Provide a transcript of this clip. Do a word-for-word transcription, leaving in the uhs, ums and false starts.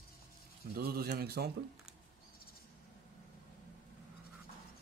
ندوزو deuxième exemple.